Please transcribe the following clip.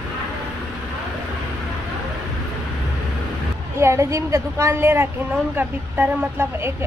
यार जिनका दुकान ले रखे ना उनका भीतर मतलब एक।